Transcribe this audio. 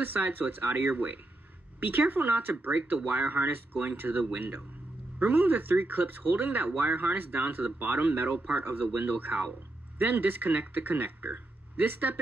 The side so it's out of your way. Be careful not to break the wire harness going to the window. Remove the three clips holding that wire harness down to the bottom metal part of the window cowl. Then disconnect the connector. This step